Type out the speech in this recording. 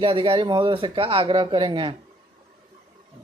जिलाधिकारी महोदय से क्या आग्रह करेंगे?